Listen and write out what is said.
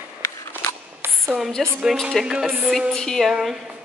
So I'm just going to take a seat here.